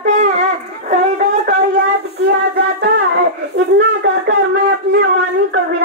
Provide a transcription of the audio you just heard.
हैं, शहीदों को याद किया जाता है। इतना कहकर मैं अपने वाणी को।